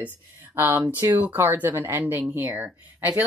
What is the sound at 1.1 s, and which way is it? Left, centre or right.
Speech, right.